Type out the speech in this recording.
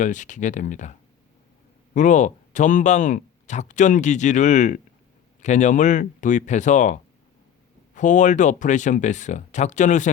시키게 됩니다. 그리고 전방 작전 기지를 개념을 도입해서 Forward Operation Base 작전을.